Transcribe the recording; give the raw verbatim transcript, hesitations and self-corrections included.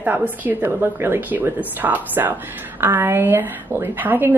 I thought was cute that would look really cute with this top. So I will be packing